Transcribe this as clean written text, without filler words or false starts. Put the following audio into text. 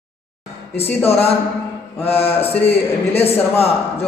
इसी दौरान श्री नीलेश शर्मा जो